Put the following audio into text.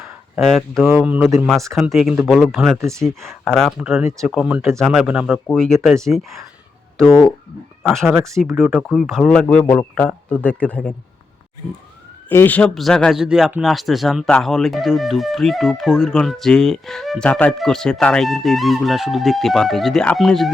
একদম নদীর মাঝখান থেকে কিন্তু ব্লগ বানাতেছি। আর আপনারা নিশ্চয় কমেন্টে জানাবেন আমরা কই গেতেছি। তো আশা রাখছি ভিডিওটা খুবই ভালো লাগবে, ব্লগটা তো দেখতে থাকেন। এইসব জায়গায় যদি আপনি আসতে চান তাহলে কিন্তু ধুবড়ি টু ফকিরগঞ্জ যে যাতায়াত করছে তারাই কিন্তু এই ভিউগুলো শুধু দেখতে পারবে। যদি আপনি যদি